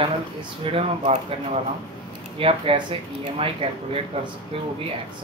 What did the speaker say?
Channel. इस video में बात करने वाला हूँ कि आप कैसे EMI calculate कर सकते हो, वो भी एक्सेल।